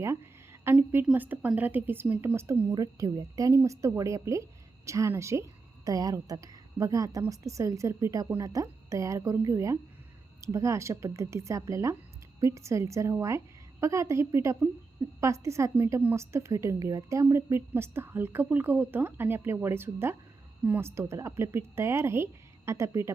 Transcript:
आणि पीठ मस्त 15 ते 20 मिनटं मस्त मुरत ठेवूया. त्याने मस्त वडे आपले छान असे तयार होतात. बघा, आता मस्त सैलसर पीठ आपण आता तयार करून घेऊया. बघा, अशा पद्धतीचं आपल्याला पीठ सैलसर हवं आहे. बघा, आता हे पीठ आपण 5 ते 7 मिनटं मस्त फेटून घेऊया. त्यामुळे पीठ मस्त हलकं फुलकं होतं आणि आपले वडेसुद्धा मस्त होतात. आपलं पीठ तयार आहे. आता पीठ.